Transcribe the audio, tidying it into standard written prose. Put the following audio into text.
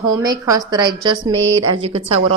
Homemade crust that I just made, as you could tell with all